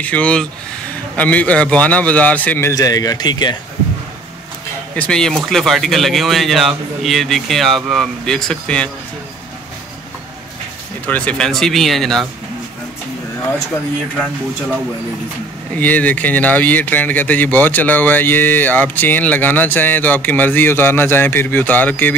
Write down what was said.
Shoes Bawana बाज़ार से मिल जाएगा, ठीक है। इसमें ये मुख्तलिफ आर्टिकल लगे हुए हैं जनाब, ये देखें आप देख सकते हैं। ये थोड़े से फैंसी भी हैं जनाब। आजकल ये ट्रेंड बहुत चला हुआ है लेडीज में। ये देखें जनाब, ये ट्रेंड कहते हैं जी बहुत चला हुआ है। ये आप चेन लगाना चाहें तो आपकी मर्ज़ी, उतारना चाहें फिर भी उतार के भी।